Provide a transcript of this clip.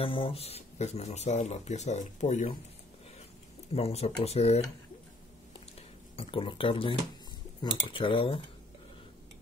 Hemos desmenuzado la pieza del pollo. Vamos a proceder a colocarle una cucharada.